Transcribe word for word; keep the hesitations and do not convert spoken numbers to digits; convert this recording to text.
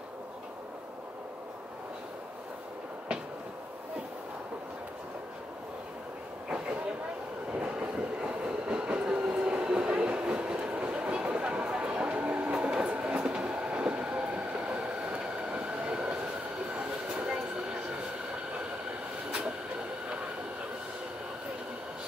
(no speech)